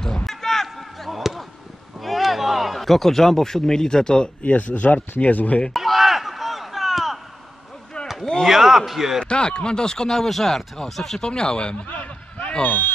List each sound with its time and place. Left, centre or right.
0.2 s basketball bounce: centre
2.0 s a man's voice: centre; by 4.5 s left
4.5 s speech: left
5.7 s a sound: centre
8.2 s speech: centre
8.5 s a man's voice: centre
9.2 s speech: left
11.2 s speech: left
11.9 s a sound: left
12.4 s basketball bounce: left